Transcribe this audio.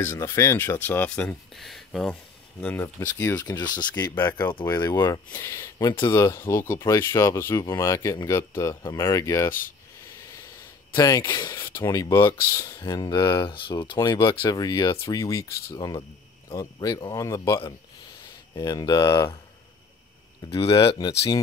And the fan shuts off, then, well, then the mosquitoes can just escape back out the way they were. Went to the local Price Chopper supermarket and got the AmeriGas tank for 20 bucks, and so 20 bucks every 3 weeks on the right on the button, and do that, and it